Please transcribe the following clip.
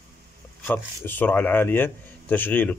خط السرعة العالية تشغيله.